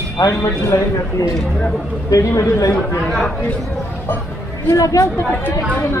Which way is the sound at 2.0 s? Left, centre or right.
Left.